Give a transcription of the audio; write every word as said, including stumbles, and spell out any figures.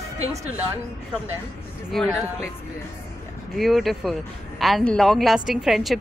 Things to learn from them. It is a wonderful experience. Beautiful. And long lasting friendship.